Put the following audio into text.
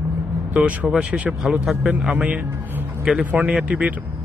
তো সবার শেষে ভালো থাকবেন। আমি ক্যালিফোর্নিয়া টিভির।